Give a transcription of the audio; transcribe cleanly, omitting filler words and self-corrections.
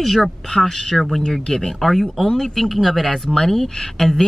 Is your posture when you're giving? Are you only thinking of it as money and then